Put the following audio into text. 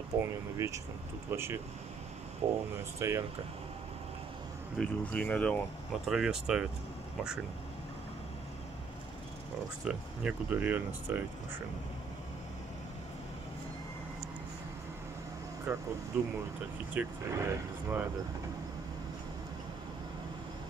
Заполнено вечером. Тут вообще полная стоянка. Люди уже иногда вон на траве ставят машину, потому что некуда реально ставить машину. Как вот думают архитекторы, я не знаю даже.